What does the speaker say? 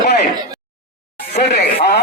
Point.